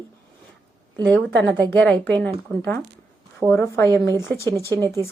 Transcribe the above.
లేవు తన దగ్గర, అయిపోయింది అనుకుంటా. 4 5 మీల్స్ చిన్న చిన్నవి.